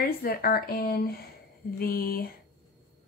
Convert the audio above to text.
That are in the